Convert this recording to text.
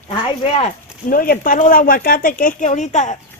Ay, vea, no, y el palo de aguacate que es que ahorita.